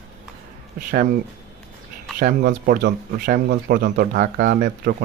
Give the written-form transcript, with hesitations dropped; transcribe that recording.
শ্যামগঞ্জ পর্যন্ত ঢাকা, নেত্রকোনা।